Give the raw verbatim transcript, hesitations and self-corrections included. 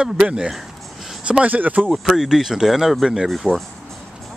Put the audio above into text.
Never been there. Somebody said the food was pretty decent there. I've never been there before.